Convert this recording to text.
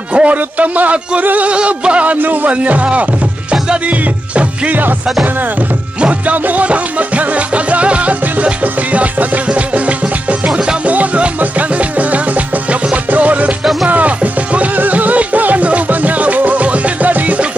گهور ته مان قربان وڃان، دلڙي دکيا سڄڻ منهنجا مور مکڻ، ادا دل دکيا سڄڻ منهنجا مور مکڻ، چپ چور ته مان قربان وڃان، او دلڙي.